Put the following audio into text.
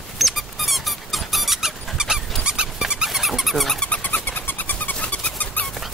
Good girl.